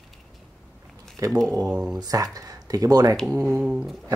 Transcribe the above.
Cái bộ sạc thì cái bộ này cũng em.